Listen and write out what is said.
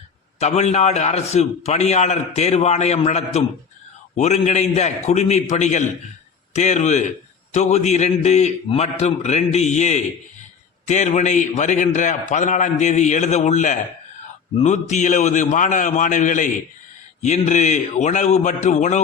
தமிழ்நாடு அரசு பணியாளர் தேர்வாணையம் நடத்தும் ஒருங்கிணைந்த குடிமைப் பணிகள் தேர்வு தொகுதி 2 மற்றும் 2A தேர்வினை வருகின்ற 14ஆம் தேதி எழுத உள்ள 170 மாணவ மாணவிகளை இன்று உணவு மற்றும் உணவு.